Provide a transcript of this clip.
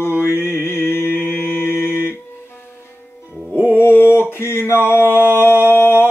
い。大きな。